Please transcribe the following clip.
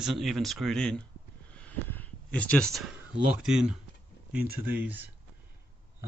Isn't even screwed in. It's just locked in into these.